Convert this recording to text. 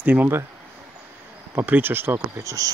Snimam be. Pa pričaš što ako pričaš.